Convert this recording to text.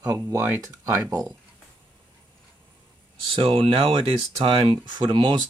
a white eyeball. So now it is time for the most